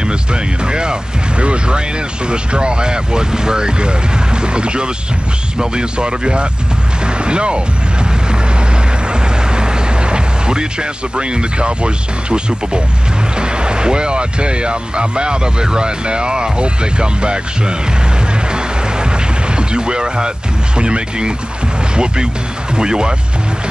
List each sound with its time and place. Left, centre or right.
0.0 s a sound: right
1.4 s speech: right
9.5 s speech: right
19.5 s speech: right